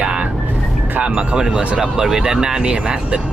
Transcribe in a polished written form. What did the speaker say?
ยา ข้ามมาเข้ามาในเมืองสำหรับบริเวณด้านหน้านี้เห็นไหมตึก